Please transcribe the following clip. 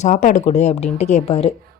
சாப்பாடு கொடு அப்படின்ட்டு கேட்பாரு.